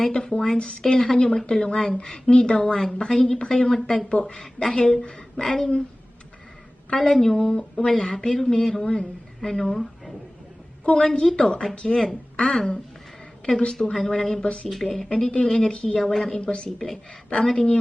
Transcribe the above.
Knight of Wands, kailangan nyo magtulungan ni The One. Baka hindi pa kayo magtagpo dahil maaring kala nyo wala, pero meron. Ano? Kung andito, again, ang kagustuhan, walang imposible. Andito yung enerhiya, walang imposible. Paangatin niyo.